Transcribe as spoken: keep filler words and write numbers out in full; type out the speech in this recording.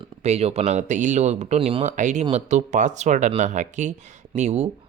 Page open ಆಗುತ್ತೆ. ಇಲ್ಲಿ ಹೋಗ್ಬಿಟ್ಟು ನಿಮ್ಮ I D ಮತ್ತು ಪಾಸ್ವರ್ಡನ್ನು ಹಾಕಿ ನೀವು.